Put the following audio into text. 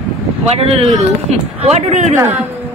What do you do? What do you do?